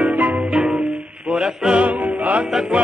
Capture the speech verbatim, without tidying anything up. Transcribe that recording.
Corazón, ¿hasta cuándo?